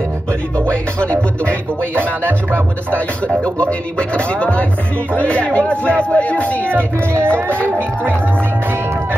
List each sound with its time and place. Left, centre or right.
0.7 s speech: left
2.0 s speech: right
3.4 s speech: left
6.7 s speech: right